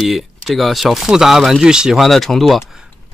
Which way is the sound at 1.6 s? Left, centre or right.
Centre.